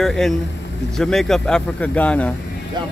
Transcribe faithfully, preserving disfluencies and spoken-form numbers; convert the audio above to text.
Here in the Jamaica of Africa, Ghana.